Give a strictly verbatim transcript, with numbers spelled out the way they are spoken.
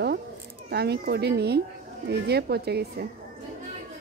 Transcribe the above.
তো আমি করিনি, এই যে পচে গেছে।